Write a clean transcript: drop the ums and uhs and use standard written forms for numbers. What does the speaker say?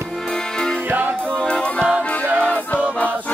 Jako mam cia zobaczyć?